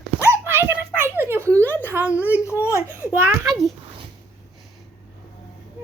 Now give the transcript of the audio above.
เฮ้ยไปกันไปอยู่เนี่ยเพื่อนทางลื่นโคตรว้าย